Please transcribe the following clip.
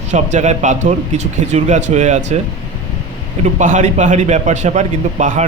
সব জায়গায় পাথর, কিছু খেজুর গাছ হয়ে আছে, একটু পাহাড়ি পাহাড়ি ব্যাপার স্যাপার, কিন্তু পাহাড়।